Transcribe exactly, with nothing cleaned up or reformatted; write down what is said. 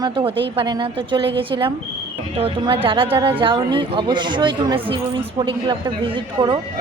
না তো হতেই পারে না, তো চলে গেছিলাম। তো তোমরা যারা যারা যাওনি, অবশ্যই তোমরা শ্রীভূমি স্পোর্টিং ক্লাবটা ভিজিট করো।